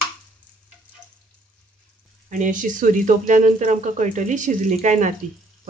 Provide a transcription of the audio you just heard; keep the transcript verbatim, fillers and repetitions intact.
आनी अशी सुरी तोपल्या नंतर आमकां कळटली शिजली काय ना ती.